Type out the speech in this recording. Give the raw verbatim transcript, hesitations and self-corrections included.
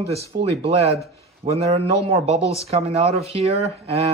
Is fully bled when there are no more bubbles coming out of here, and